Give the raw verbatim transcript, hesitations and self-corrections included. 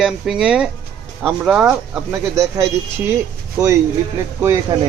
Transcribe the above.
ক্যাম্পিংয়ে আমরা আপনাকে দেখাই দিচ্ছি। কই লিফলেট কই এখানে?